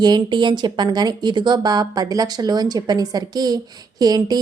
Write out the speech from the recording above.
ఏంటి అని చెప్పాను కానీ ఇదిగో బా 10 లక్షలు అని చెప్పనేసరికి ఏంటి?